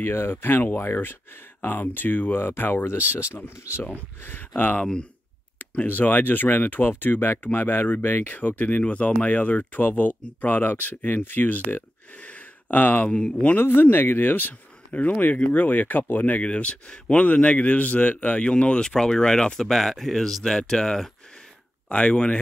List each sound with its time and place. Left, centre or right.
0.0 s speech: left
4.2 s speech: left
13.1 s speech: centre
13.6 s speech: left